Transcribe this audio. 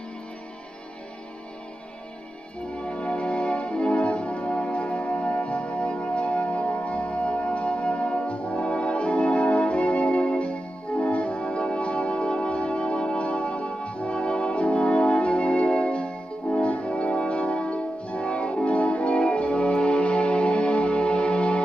(no speech)